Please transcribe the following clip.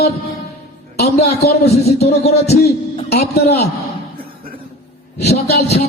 আমরা কর্মসূচি তৈরি করেছি। আপনারা সকাল 7।